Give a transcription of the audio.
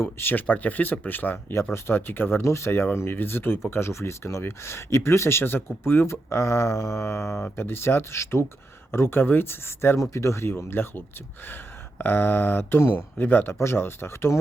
Ще ж партія флісок прийшла. Я просто тільки вернувся, я вам відзвітую, покажу фліски нові. І плюс я ще закупив 50 штук рукавиць з термопідогрівом для хлопців. Тому, ребята, пожалуйста, хто